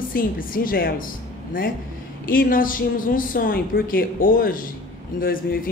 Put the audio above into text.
Simples, singelos, né? E nós tínhamos um sonho, porque hoje, em 2020,